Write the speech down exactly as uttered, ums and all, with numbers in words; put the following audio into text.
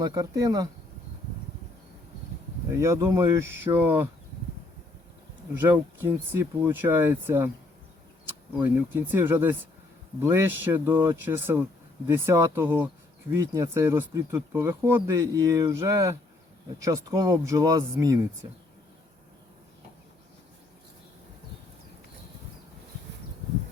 Картина. Я думаю, що вже в кінці виходить, ой, не в кінці, вже десь ближче до чисел десятого квітня цей розплід тут повиходить і вже частково бджола зміниться.